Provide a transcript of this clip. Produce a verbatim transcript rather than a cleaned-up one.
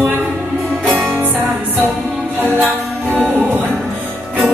สร้างสมพลังมวล